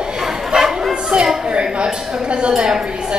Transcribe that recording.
I didn't sail very much because of that reason.